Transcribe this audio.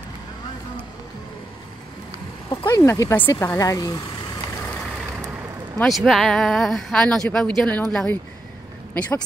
Pourquoi il m'a fait passer par là, lui? Moi, je veux... Ah non, je vais pas vous dire le nom de la rue. Mais je crois que